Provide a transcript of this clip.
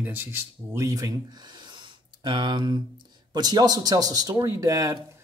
That she's leaving. But she also tells the story that